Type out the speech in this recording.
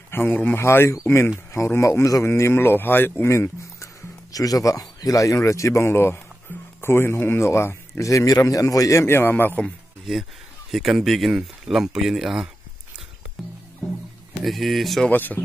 Hangrum hai umin, Hangruma um zoin Nimlo hai umin. Chu zoa hi lai Inrechi bungalow khuo hin hung um nawk a. Zemi ram hi an voi em em a ama khom. Hi kan biekin lampui a ni a. Hi hi saw va saw.